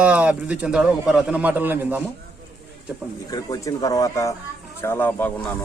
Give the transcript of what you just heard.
అభివృద్ధి చెందాడో ఒకసారి అతని మాటలనే విందాము. చెప్పండి. ఇక్కడికి వచ్చిన తర్వాత చాలా బాగున్నాను.